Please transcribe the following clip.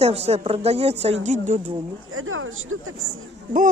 Це все продається, йдіть додому. Да, жду таксі. Бо